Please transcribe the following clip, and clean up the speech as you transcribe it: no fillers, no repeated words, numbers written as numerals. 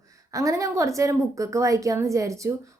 അങ്ങനെ ഞാൻ കുറച്ച് നേരം ബുക്കൊക്കെ വായിക്കാമെന്ന് വിചാരിച്ചു.